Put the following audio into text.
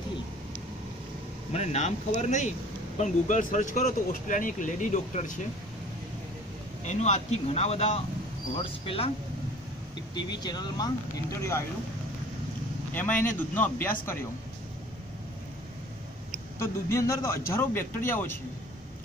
મને નામ ખબર નહીં, પણ ગૂગલ સર્ચ કરો તો ઓસ્ટ્રેલિયાની એક લેડી ડૉક્ટર છે. એનું આજથી ઘણા બધા વર્ષ પહેલાં એક ટીવી ચેનલમાં ઇન્ટરવ્યૂ આવેલું. એમાં એને દૂધનો અભ્યાસ કર્યો તો દૂધની અંદર તો હજારો બેક્ટેરિયાઓ છે.